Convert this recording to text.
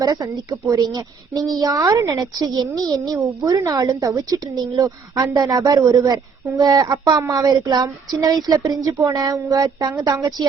சந்திக்க போறீங்க. நீங்க யாரு நினைச்சு எண்ணி எண்ணி ஒவ்வொரு நாளும் தவிச்சிட்டு இருந்தீங்களோ அந்த நபர் ஒருவர், உங்க அப்பா அம்மாவா இருக்கலாம், சின்ன வயசுல பிரிஞ்சு போன உங்க தங்கச்சி.